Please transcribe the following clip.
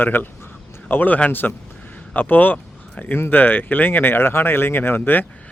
அவ்வளோ ஹேண்ட்ஸம். அப்போது இந்த இளைஞனை, அழகான இளைஞனை வந்து